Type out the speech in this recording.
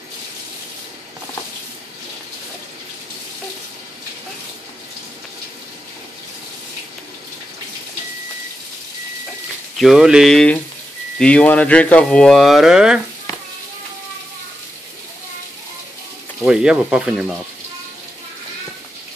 Julie, do you want a drink of water? Wait, you have a puff in your mouth.